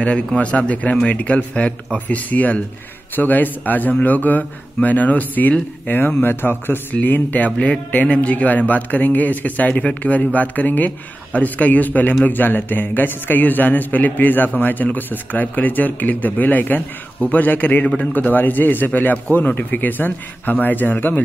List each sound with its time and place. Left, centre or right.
0.0 s a man's voice: centre